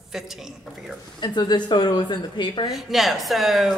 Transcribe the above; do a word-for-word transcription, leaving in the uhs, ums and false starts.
fifteen feet. And so this photo was in the paper? No, so.